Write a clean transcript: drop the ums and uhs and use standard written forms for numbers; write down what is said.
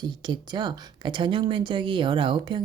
있겠죠. 그러니까 전용 면적이 19평.